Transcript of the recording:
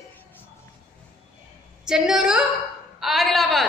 Chennur, Adilabad.